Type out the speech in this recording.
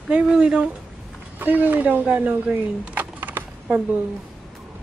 They really don't got no green or blue.